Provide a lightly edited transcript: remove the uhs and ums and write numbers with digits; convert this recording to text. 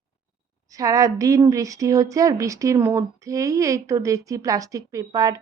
সারা দিন বৃষ্টি হচ্ছে, আর বৃষ্টির মধ্যেই এই তো দেখছি প্লাস্টিক পেপার।